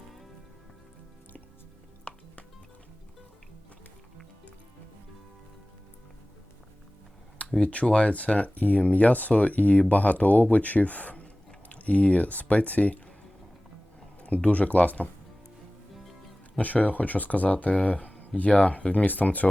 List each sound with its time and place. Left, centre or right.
2.1 s music: left
7.6 s speech: left
14.2 s speech: left
16.6 s speech: left